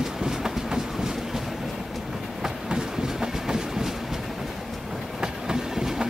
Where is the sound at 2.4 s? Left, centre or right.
Centre.